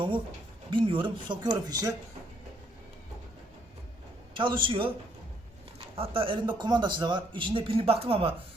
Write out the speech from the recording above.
Mu bilmiyorum. Sokuyorum fişe. Çalışıyor. Hatta elimde kumandası da var. İçinde pilini baktım ama.